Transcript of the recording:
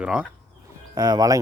இருக்கிறோம்.